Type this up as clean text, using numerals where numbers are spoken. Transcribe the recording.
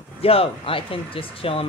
Yo, I can just chill on